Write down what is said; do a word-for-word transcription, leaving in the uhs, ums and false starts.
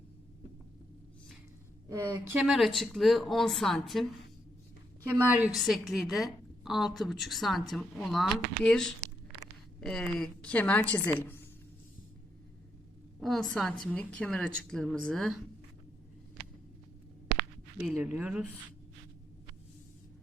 E, kemer açıklığı on santim. Kemer yüksekliği de altı buçuk santim olan bir e, kemer çizelim. on santimlik kemer açıklığımızı belirliyoruz.